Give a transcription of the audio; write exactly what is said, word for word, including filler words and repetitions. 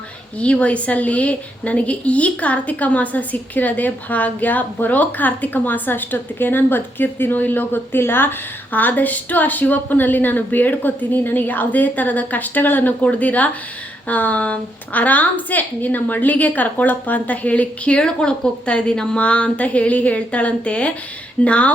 ಈ ವಯಸ್ಸಲ್ಲಿ ನನಗೆ ಈ ಕಾರ್ತಿಕ ಮಾಸ ಸಿಕ್ಕಿರೋದೇ ಭಾಗ್ಯ. ಬರೋ ಕಾರ್ತಿಕ ಮಾಸ ಅಷ್ಟೊತ್ತಿಗೆ ನಾನು ಬದುಕಿರ್ತೀನೋ ಇಲ್ಲೋ ಗೊತ್ತಿಲ್ಲ. ಆದಷ್ಟು ಆ ಶಿವಪ್ಪನಲ್ಲಿ ನಾನು ಬೇಡ್ಕೋತೀನಿ, ನನಗೆ ಯಾವುದೇ ಥರದ ಕಷ್ಟಗಳನ್ನು ಕೊಡ್ದಿರ ಆರಾಮ್ಸೆ ನಿನ್ನ ಮಡ್ಲಿಗೆ ಕರ್ಕೊಳ್ಳಪ್ಪ ಅಂತ ಹೇಳಿ ಕೇಳ್ಕೊಳಕ್ಕೆ ಹೋಗ್ತಾ ಇದ್ದೀನಮ್ಮ ಅಂತ ಹೇಳಿ ಹೇಳ್ತಾಳಂತೆ. ನಾವು.